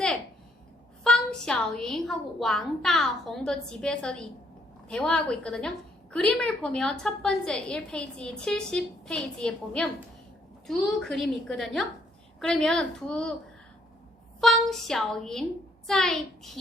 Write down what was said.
方小云하고 왕다홍도 집에서 대화하고 있거든요. 그림을 보면 첫 번째 1페이지 70페이지에 보면 두 그림이 있거든요. 그러면 두方小云在。